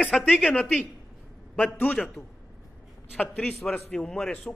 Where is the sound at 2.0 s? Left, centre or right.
Centre.